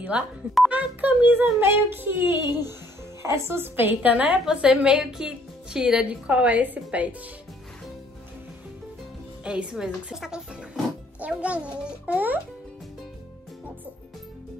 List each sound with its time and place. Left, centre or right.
0.1 s a woman's voice: centre
9.4 s a woman's voice: centre